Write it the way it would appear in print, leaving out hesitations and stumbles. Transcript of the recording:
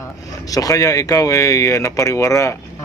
So kaya ikaw ay napariwara.